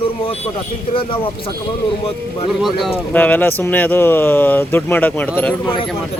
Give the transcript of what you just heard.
130 ಕೊಟ್ಟು ಹತ್ತಿನ ತಿರ್ಗಾ ನಾವು ವಾಪಸ್ ಹಾಕೊಂಬಂದು 130. ನಾವೆಲ್ಲ ಸುಮ್ಮನೆ ಅದು ದುಡ್ಡು ಮಾಡಕ್ಕೆ ಮಾಡ್ತಾರೆ. ದುಡ್ಡು ಮಾಡಕ್ಕೆ ಮಾಡ್ತಾರೆ.